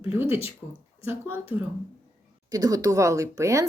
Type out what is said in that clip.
Блюдечку за контуром. Підготували пензлик.